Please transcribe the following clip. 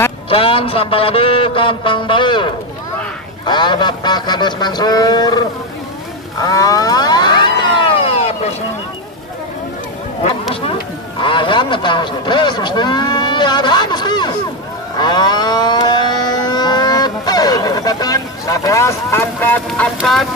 Jan Sambalado Kampang Bau. Ada Pak Kades Mansur. Ada Ayam datang terus Husni, ada Husni. Kesempatan 11-4-4.